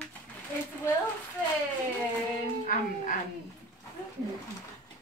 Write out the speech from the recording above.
It's Wilson. I'm.